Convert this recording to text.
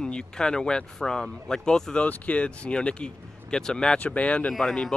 You kind of went from, like, both of those kids, you know, Nikki gets a match abandoned, but I mean,